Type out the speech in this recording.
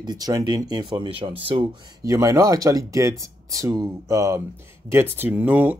the trending information. So you might not actually get to know.